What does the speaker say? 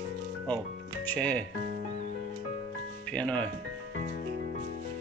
Oh, chair, piano.